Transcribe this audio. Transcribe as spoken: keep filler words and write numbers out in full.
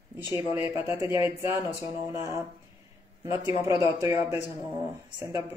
Dicevo, le patate di Avezzano sono una, un ottimo prodotto. Io vabbè sono, essendo